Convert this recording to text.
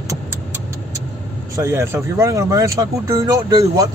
So yeah, so if you're riding on a motorcycle, do not do what